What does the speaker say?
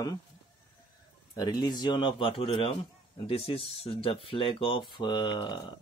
Religion of Bathou Dharam. This is the flag of.